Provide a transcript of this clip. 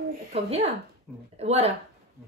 Come here. Were.